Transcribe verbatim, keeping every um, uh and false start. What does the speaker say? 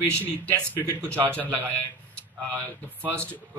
Specially test cricket को चार चांद लगाया है। The first.